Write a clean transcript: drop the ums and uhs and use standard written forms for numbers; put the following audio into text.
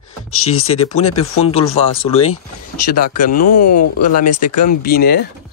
Și se depune pe fundul vasului și dacă nu îl amestecăm bine,